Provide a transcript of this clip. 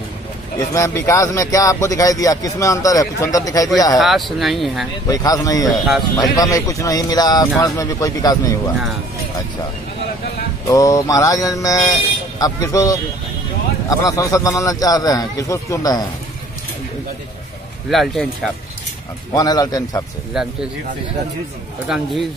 इसमें विकास में क्या आपको दिखाई दिया, किसमें अंतर है, कुछ अंतर दिखाई दिया है? खास नहीं है, कोई खास नहीं है। भाजपा में कुछ नहीं मिला, कांग्रेस में भी कोई विकास नहीं हुआ। अच्छा, तो महाराजगंज में आप किसको अपना सांसद बनाना चाह रहे हैं, किसको चुन रहे हैं? लालटेन छाप। कौन है लालटेन छाप से? लालटेन रणधीर।